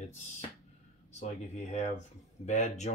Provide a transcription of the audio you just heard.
It's like if you have bad joints.